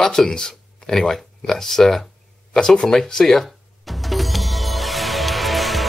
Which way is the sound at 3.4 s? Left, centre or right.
Centre.